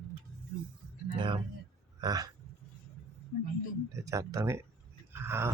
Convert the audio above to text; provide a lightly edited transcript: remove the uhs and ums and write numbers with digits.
งาม อ่ะ เดี๋ยวจัดตรงนี้